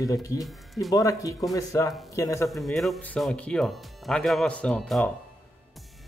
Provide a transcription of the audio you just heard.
Aqui e bora aqui começar, que é nessa primeira opção aqui, ó, a gravação, tá, ó.